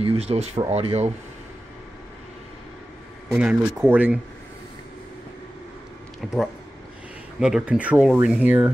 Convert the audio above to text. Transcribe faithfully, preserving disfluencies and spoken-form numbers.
Use those for audio when I'm recording. I brought another controller in here.